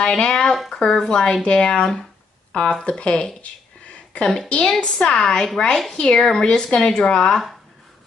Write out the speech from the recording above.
Line out, curved line down, off the page. Come inside right here, and we're just going to draw.